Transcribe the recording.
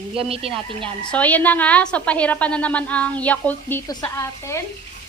Gamitin natin yan. So, ayan na nga. So, pahirapan na naman ang Yakult dito sa atin.